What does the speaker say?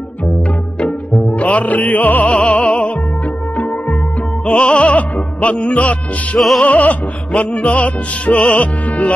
Arrià. Ah, mannaggia, mannaggia.